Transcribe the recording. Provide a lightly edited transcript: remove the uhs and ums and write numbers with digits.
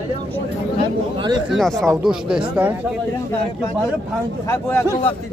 Ина савдо шудаиста.